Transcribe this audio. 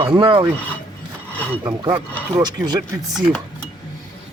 Погнали. Домкрат трошки вже підсів.